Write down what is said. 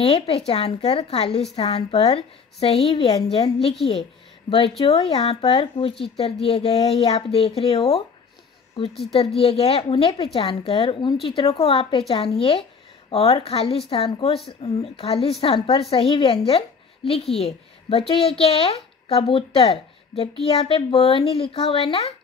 पहचान कर खाली स्थान पर सही व्यंजन लिखिए। बच्चों, यहाँ पर कुछ चित्र दिए गए हैं, ये आप देख रहे हो, कुछ चित्र दिए गए हैं, उन्हें पहचान कर उन चित्रों को आप पहचानिए और खाली स्थान पर सही व्यंजन लिखिए। बच्चों, ये क्या है? कबूतर। जबकि यहाँ पे ब नहीं लिखा हुआ है ना।